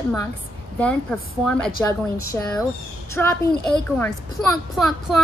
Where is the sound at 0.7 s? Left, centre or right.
Centre.